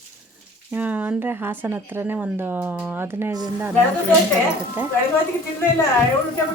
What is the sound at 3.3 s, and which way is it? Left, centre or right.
Speech, right.